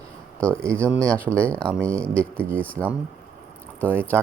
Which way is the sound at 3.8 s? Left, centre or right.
Centre.